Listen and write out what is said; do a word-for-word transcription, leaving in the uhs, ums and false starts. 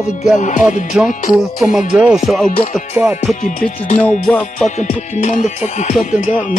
Got all the drunk food for my girls, so I what the fuck? Put your bitches know what? Fucking put your motherfucking cup up.